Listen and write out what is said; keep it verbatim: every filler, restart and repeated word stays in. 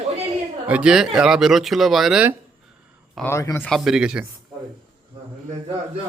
এই যে এরা বেরোচ্ছিল বাইরে, আর এখানে সাপ বেরিয়ে গেছে।